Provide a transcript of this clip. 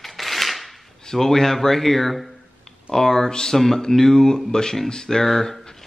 So what we have right here are some new bushings. They're